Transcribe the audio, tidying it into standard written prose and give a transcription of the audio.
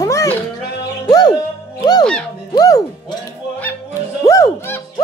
Come on. Woo! Woo! Woo! Woo!